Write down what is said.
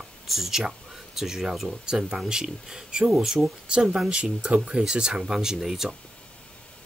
直角，这就叫做正方形。所以我说正方形可不可以是长方形的一种？